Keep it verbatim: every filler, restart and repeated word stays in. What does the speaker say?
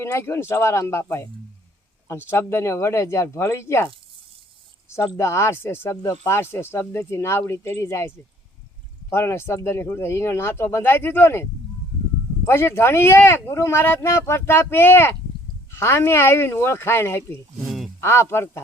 નાખ્યું ને સવારામ બાપાએ, અને શબ્દને વડે જ્યારે ભળી ગયા, શબ્દ આર છે, શબ્દ પાર છે, શબ્દથી નાવડી તરી જાય છે. પર્ણ શબ્દને એનો નાતો બંધાઈ દીધો ને પછી ધણીએ ગુરુ મહારાજના પ્રતાપે સામે આવીને ઓળખાણ આપી. આ પ્રતાપ.